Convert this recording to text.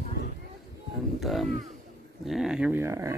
And yeah, here we are.